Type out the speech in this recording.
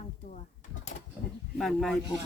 ตัว บ้านใหม่ปลูก